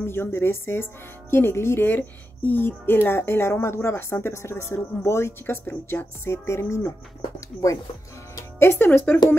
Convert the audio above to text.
Un millón de veces. Tiene glitter y el aroma dura bastante a pesar de ser un body, chicas, pero ya se terminó. Bueno, este no es perfume.